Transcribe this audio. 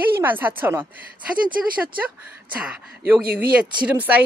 24,000원. 사진 찍으셨죠? 자, 여기 위에 지름 사이즈.